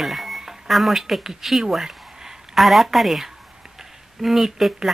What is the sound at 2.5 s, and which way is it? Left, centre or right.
Speech, centre.